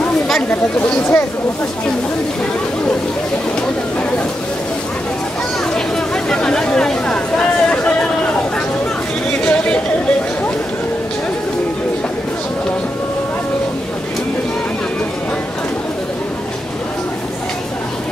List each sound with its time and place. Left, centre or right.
0.5 s speech: left
6.2 s a sound: centre
9.4 s chatter: centre